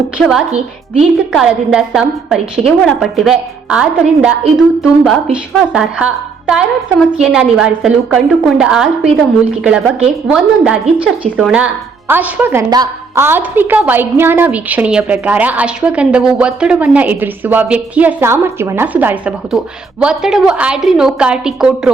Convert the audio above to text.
ಮುಖ್ಯವಾಗಿ ದೀರ್ಘಕಾಲದಿಂದ ಸಮಯ ಪರೀಕ್ಷೆಗೆ ಒಳಪಟ್ಟಿವೆ. ಆದ್ದರಿಂದ ಇದು ತುಂಬಾ ವಿಶ್ವಾಸಾರ್ಹ. ಥೈರಾಯ್ಡ್ ಸಮಸ್ಯೆಯನ್ನ ನಿವಾರಿಸಲು ಕಂಡುಕೊಂಡ ಆಯುರ್ವೇದ ಮೂಲಿಕೆಗಳ ಬಗ್ಗೆ ಒಂದೊಂದಾಗಿ ಚರ್ಚಿಸೋಣ. ಅಶ್ವಗಂಧ. ಆಧುನಿಕ ವೈಜ್ಞಾನ ವೀಕ್ಷಣೆಯ ಪ್ರಕಾರ ಅಶ್ವಗಂಧವು ಒತ್ತಡವನ್ನ ಎದುರಿಸುವ ವ್ಯಕ್ತಿಯ ಸಾಮರ್ಥ್ಯವನ್ನ ಸುಧಾರಿಸಬಹುದು. ಒತ್ತಡವು ಆಡ್ರಿನೋ.